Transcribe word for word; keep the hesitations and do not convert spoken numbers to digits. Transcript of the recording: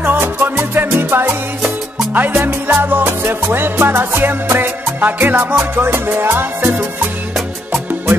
Comienza en mi país, ay de mi lado se fue para siempre aquel amor que hoy me hace sufrir. Hoy